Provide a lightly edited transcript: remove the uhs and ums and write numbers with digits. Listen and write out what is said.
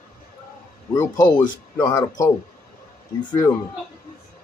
Real poers know how to pull. You feel me?